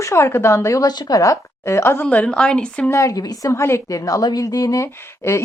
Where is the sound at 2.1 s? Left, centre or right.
Centre.